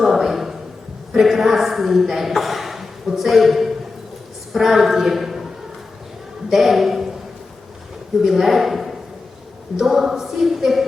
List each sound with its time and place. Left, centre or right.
0.0 s a sound: centre
1.1 s a woman's voice: centre
6.5 s a man's voice: centre
8.2 s a woman's voice: centre